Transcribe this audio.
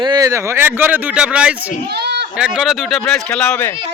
এই দেখো, এক ঘরে দুইটা প্রাইজ, এক ঘরে দুইটা প্রাইজ খেলা হবে।